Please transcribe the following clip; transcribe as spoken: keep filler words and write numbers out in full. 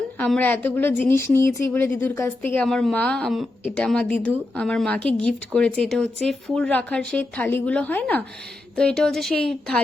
আমরা এতগুলো জিনিস নিয়েছি বলে দিদুর কাছ থেকে আমার মা, এটা আমার দিদু আমার মাকে গিফট করেছে। এটা হচ্ছে ফুল রাখার সেই থালিগুলো হয় না, তো এটা হচ্ছে সেই থালি।